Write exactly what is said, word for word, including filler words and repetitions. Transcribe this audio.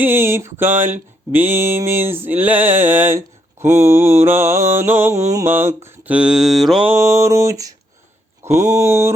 Kalbimizle Kur'an olmaktır oruç. Kur.